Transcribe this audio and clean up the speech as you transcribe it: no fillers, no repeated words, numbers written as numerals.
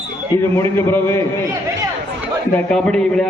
இது முடிந்த பிறகு இந்த கபடி விளையாட்டு.